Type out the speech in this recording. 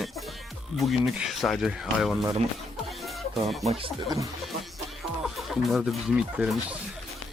Bugünlük sadece hayvanlarımı tanıtmak istedim. Bunlar da bizim itlerimiz.